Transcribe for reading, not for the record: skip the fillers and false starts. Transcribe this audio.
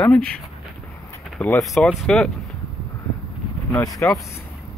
Damage. The left side skirt, no scuffs.